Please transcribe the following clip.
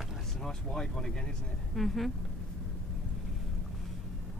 That's a nice wide one again, isn't it? Mm-hmm.